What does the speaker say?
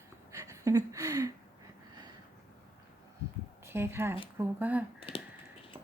โอเคค่ะ ครูก็